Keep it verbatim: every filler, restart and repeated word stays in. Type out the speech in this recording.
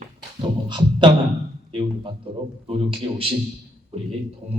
또 합당한 예우를 받도록 노력해 오신 우리 동.